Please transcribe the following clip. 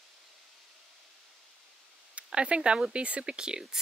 I think that would be super cute.